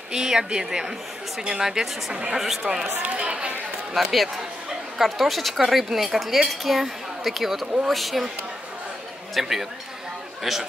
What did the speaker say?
И обедаем. Сегодня на обед, сейчас вам покажу, что у нас на обед. Картошечка, рыбные котлетки, такие вот овощи. Всем привет. Конечно,